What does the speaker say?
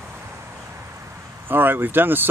All right, we've done the